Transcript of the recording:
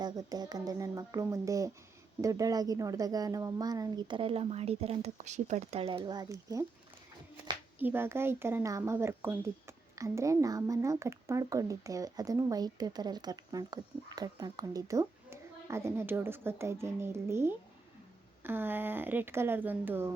ಆಗುತ್ತೆ. ಯಾಕಂದರೆ ನನ್ನ ಮಕ್ಕಳು ಮುಂದೆ ದೊಡ್ಡೋಳಾಗಿ ನೋಡಿದಾಗ ನಮ್ಮಮ್ಮ ನನಗೆ ಈ ಥರ ಎಲ್ಲ ಮಾಡಿದ್ದಾರೆ ಅಂತ ಖುಷಿ ಪಡ್ತಾಳೆ ಅಲ್ವಾ, ಅದಕ್ಕೆ. ಇವಾಗ ಈ ಥರ ನಾಮ ಬರ್ಕೊಂಡಿದ್ದು, ಅಂದರೆ ನಾಮನ ಕಟ್ ಮಾಡ್ಕೊಂಡಿದ್ದೆ, ಅದನ್ನು ವೈಟ್ ಪೇಪರಲ್ಲಿ ಕಟ್ ಮಾಡ್ಕೊಂಡಿದ್ದು. ಅದನ್ನು ಜೋಡಿಸ್ಕೊತಾ ಇದ್ದೀನಿ ಇಲ್ಲಿ. ರೆಡ್ ಕಲರ್ದೊಂದು.